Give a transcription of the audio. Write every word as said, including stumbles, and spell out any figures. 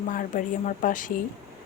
মার বাড়ি আমার পাশেই।